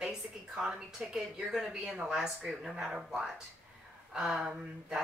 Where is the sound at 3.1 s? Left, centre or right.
Centre.